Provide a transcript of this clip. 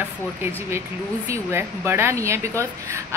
4 kg weight lose ही हुआ है, बढ़ा नहीं है, because.